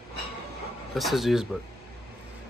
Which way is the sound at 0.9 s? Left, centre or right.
Centre.